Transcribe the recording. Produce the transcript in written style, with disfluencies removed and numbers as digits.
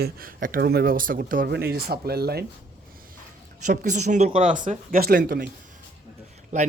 একটা রুমের ব্যবস্থা করতে পারবেন। এই যে সাপ্লাই লাইন সব কিছু সুন্দর করা আছে, গ্যাস লাইন তো নেই, লাইন।